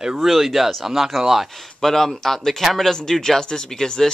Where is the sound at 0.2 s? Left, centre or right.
Centre.